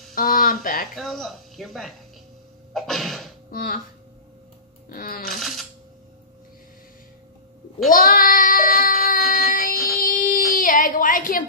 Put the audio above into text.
I'm back. Oh, look, you're back. Why? I can't.